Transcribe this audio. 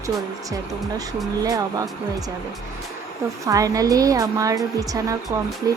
চলছে, তোমরা শুনলে অবাক হয়ে যাবে। তো ফাইনালি আমার বিছানা কমপ্লিট।